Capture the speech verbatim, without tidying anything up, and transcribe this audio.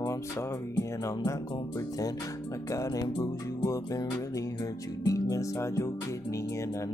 I'm sorry, and I'm not gonna pretend like I didn't bruise you up and really hurt you deep inside your kidney. And I